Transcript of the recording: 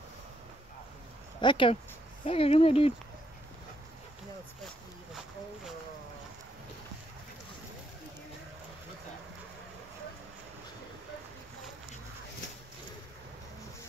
Echo. Echo, come here, dude. You know, it's supposed to be even colder. What's that? It's supposed to be cold tonight.